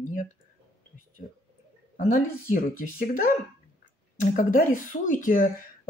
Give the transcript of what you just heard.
Нет. То есть анализируйте всегда, когда рисуете.